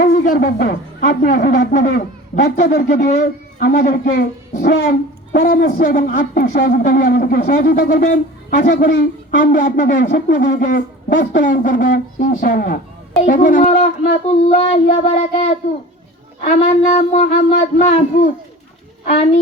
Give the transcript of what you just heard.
অঙ্গীকারবদ্ধ। আপনারা শুধু আপনাদের বাচ্চাদেরকে দিয়ে আমাদেরকে শ্রম, পরামর্শ এবং আর্থিক সহযোগিতা দিয়ে আমাদেরকে সহযোগিতা করবেন। আশা করি আমরা আপনাদের স্বপ্নগুলোকে বাস্তবায়ন করবো ইনশাআল্লাহ। আলাইকুম ওয়া রাহমাতুল্লাহি ওয়া বারাকাতুহু। আমার নাম মোহাম্মদ মাহফুজ। আমি।